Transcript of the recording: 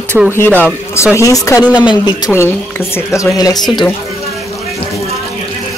To heat up. So he's cutting them in between because that's what he likes to do.